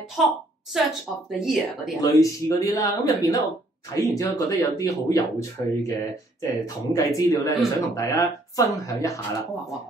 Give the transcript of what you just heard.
Top Search of the Year 嗰啲啊？類似嗰啲啦。咁入邊咧，我睇完之後覺得有啲好有趣嘅即係統計資料咧，想同大家分享一下啦。好啊好啊。